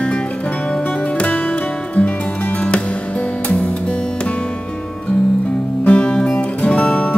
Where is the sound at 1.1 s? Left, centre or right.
Left.